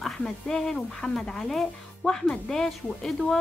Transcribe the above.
أحمد زاهر ومحمد علاء وأحمد داش وإدوارد.